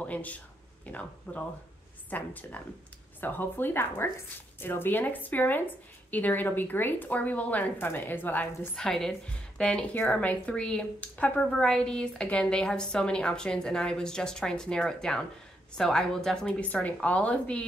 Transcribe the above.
Inch, you know, little stem to them. So hopefully that works. It'll be an experiment. Either it'll be great or we will learn from it is what I've decided. Then here are my three pepper varieties. Again, they have so many options and I was just trying to narrow it down. So I will definitely be starting all of these.